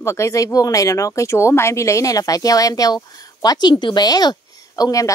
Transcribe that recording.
Và cây dây vuông này là nó, cây chỗ mà em đi lấy này là phải theo em theo quá trình từ bé rồi. Ông em đã.